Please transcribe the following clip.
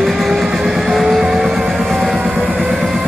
(no speech)